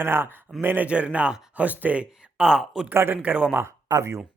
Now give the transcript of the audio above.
મેનેજરના હસ્તે આ ઉદ્ઘાટન કરવામાં આવ્યું.